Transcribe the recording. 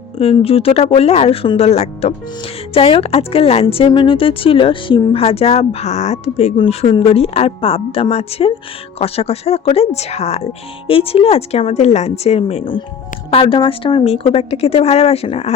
জুতোটা পরলে আরও সুন্দর লাগতো। যাই হোক, আজকে লাঞ্চের মেনুতে ছিল শিম ভাজা, ভাত, বেগুন সুন্দরী আর পাবদা মাছের কষা কষা করে ঝাল। এই ছিল আজকে আমাদের লাঞ্চের মেনু। পাবদা মাছটা আমার মেয়ে খুব একটা খেতে ভালোবাসে না।